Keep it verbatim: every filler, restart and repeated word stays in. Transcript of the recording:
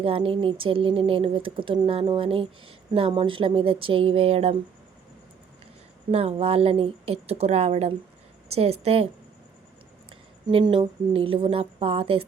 కానీ నీ చెల్లిని నేను వెతుకుతున్నాను అని నా మనుషుల మీద చేయి వేయడం, నా వాళ్ళని ఎత్తుకురావడం చేస్తే నిన్ను నిలువున పాతేస్తాను.